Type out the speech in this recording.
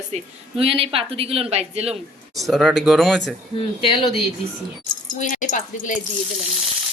মুই এই পাতুরিগুলো বাইজ দিলাম। সরাটি গরম হয়েছে। তেলও দিয়ে দিছি। মুই এই পাতুরিগুলো দিয়ে দিলাম।